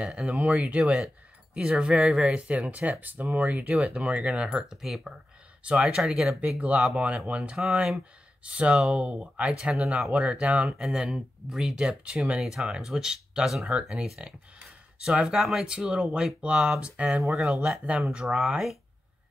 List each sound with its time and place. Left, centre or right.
0.0 s speech: centre
0.8 s speech: centre
5.6 s speech: centre
10.8 s speech: centre
12.4 s speech: centre
17.2 s speech: centre